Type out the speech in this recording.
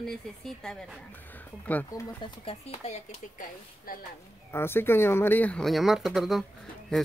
Necesita, ¿verdad? Claro. Cómo está su casita ya que se cae la lámina. Así que doña María, doña Marta, perdón.